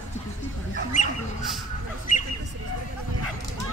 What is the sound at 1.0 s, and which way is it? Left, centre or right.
Bird, centre.